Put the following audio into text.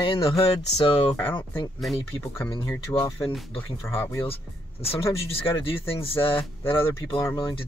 In the hood, so I don't think many people come in here too often looking for Hot Wheels. And sometimes you just got to do things that other people aren't willing to